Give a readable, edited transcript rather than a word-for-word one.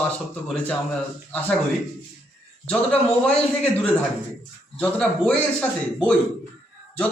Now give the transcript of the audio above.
আসক্ত করেছে আমরা আশা করি। যতটা মোবাইল থেকে দূরে থাকবে, যতটা বইয়ের সাথে বই।